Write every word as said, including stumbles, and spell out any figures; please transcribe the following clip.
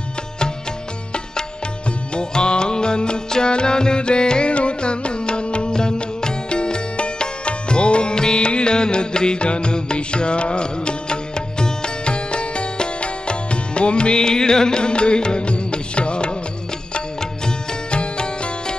वो आंगन चलन रेणु तन मंडन, वो मीड़न दृगन विशाल के, वो मीड़न दृगन विशाल।